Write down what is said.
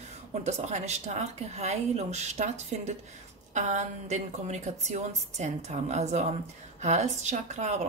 Und dass auch eine starke Heilung stattfindet an den Kommunikationszentren, also am Halschakra, aber